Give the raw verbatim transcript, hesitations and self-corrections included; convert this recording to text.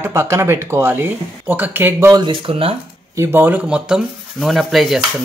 పక్కన పెట్టుకోవాలి. ఒక కేక్ బౌల్ తీసుకున్నా, ఈ బౌల్కు మొత్తం నూనె అప్లై చేస్తున్నా.